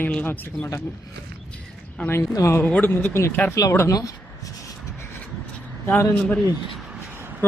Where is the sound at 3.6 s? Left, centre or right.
Left.